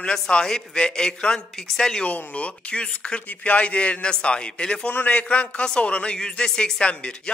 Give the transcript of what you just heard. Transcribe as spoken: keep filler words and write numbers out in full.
Sahip ve ekran piksel yoğunluğu iki yüz kırk P P I değerine sahip. Telefonun ekran kasa oranı yüzde seksen bir.